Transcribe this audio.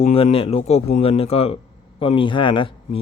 เงินเนี่ยโลโก้ภูเงินเนี่ยก็มี5นะมี